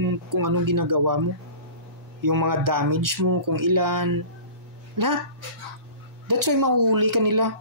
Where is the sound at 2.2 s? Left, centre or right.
Right.